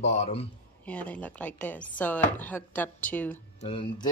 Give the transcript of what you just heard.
Bottom. Yeah, they look like this. So it hooked up to. And